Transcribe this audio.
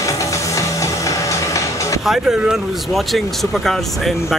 Hi to everyone who's watching Supercars in Bangalore.